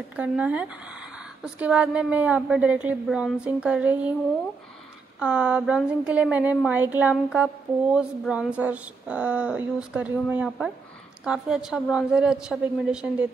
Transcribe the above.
करना है। उसके बाद में मैं यहाँ पर डायरेक्टली ब्रॉन्जिंग कर रही हूँ। ब्रॉन्जिंग के लिए मैंने माईग्लैम का pose bronzer use कर रही हूँ मैं यहाँ पर। काफ़ी अच्छा ब्रॉन्ज़र है, अच्छा पिगमेंटेशन देता।